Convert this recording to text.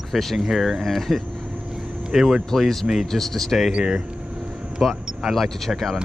Fishing here, and it would please me just to stay here, but I'd like to check out